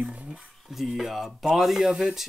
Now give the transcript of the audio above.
The body of it